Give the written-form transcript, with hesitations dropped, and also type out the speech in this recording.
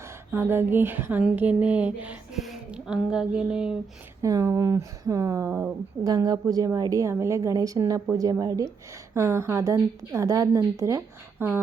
ಹಾಗಾಗಿ ಹಾಗಾಗಿನೇ ಗಂಗಾ ಪೂಜೆ ಮಾಡಿ, ಆಮೇಲೆ ಗಣೇಶನ ಪೂಜೆ ಮಾಡಿ, ಅದಾದ ನಂತರ.